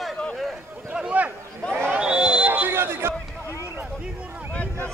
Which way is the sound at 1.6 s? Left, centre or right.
Centre.